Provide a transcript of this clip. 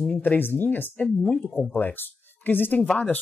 Em três linhas é muito complexo, porque existem várias.